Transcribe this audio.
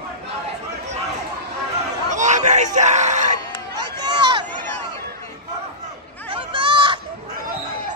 Come on, Mason!